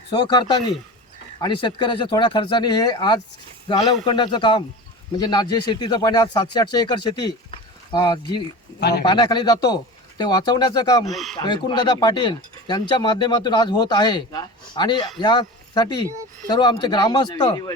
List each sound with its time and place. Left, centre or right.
0.1 s speech: centre
8.8 s speech: left
9.0 s speech: centre
11.0 s speech: centre
11.3 s speech: centre